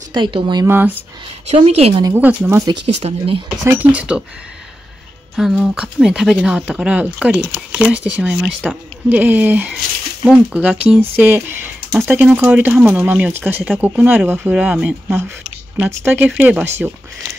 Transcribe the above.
きたいと思います。賞味期限がね、5月の末で切れてたんでね、最近ちょっと、カップ麺食べてなかったから、うっかり切らしてしまいました。で、文句が金星、松茸の香りとハモの旨味を効かせたコクのある和風ラーメン、松茸フレーバー塩。